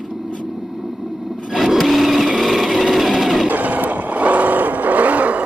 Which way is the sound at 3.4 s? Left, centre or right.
Right.